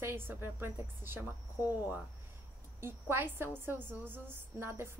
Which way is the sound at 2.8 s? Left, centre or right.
Right.